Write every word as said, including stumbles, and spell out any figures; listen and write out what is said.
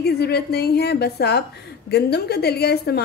की ज़रूरत नहीं है, बस आप गंदम का दलिया इस्तेमाल।